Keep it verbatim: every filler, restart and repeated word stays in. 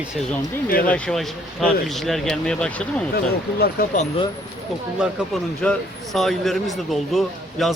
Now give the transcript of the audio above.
Sezon değil mi? Evet. Yavaş yavaş tatilciler gelmeye başladı mı muhtarım? Tabii okullar kapandı. Okullar kapanınca sahillerimiz de doldu. Yaz